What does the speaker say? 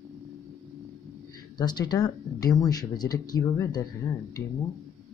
Just এটা demo হিসেবে যেটা কিভাবে দেখে, হ্যাঁ, ডেমো।